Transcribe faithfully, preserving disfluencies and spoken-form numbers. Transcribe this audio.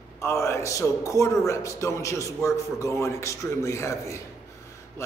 All right, so quarter reps don't just work for going extremely heavy.